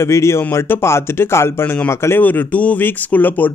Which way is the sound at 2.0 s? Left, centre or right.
Left.